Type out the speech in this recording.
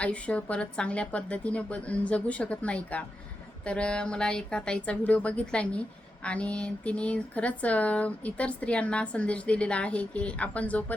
आयुष्य परत चांगल्या पद्धतीने जगू शकत नाही का? तर मला एका ताईचा व्हिडिओ बघितला आहे मी आणि तिने खरंच इतर स्त्रियांना संदेश दिलेला आहे की आपण जोपर्यंत.